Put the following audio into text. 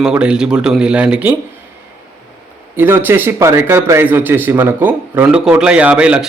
కూడా ఎలిజిబిలిటీ ఉంది ఈ ల్యాండ్కి. ఇది వచ్చేసి per acre price వచ్చేసి మనకు 2,50,00,000.